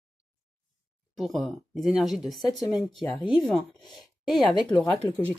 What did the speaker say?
Pour les énergies de cette semaine qui arrive et avec l'oracle que j'ai.